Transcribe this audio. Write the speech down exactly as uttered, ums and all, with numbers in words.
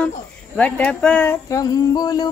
వటపత్రంబులు.